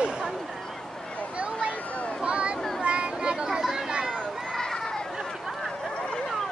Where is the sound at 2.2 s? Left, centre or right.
Right.